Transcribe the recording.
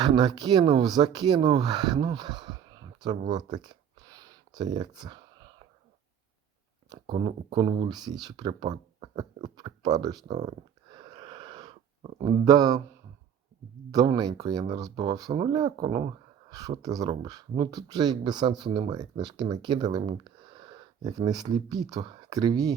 Накинув, закинув. Ну, це було таке. Це як це? Конвульсії чи припадочного. Да, давненько я не розбивався нуляку, ну, що ти зробиш? Ну, тут вже якби сенсу немає. Книжки накидали, як не сліпі, то криві.